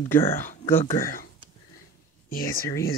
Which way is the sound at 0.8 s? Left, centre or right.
Left.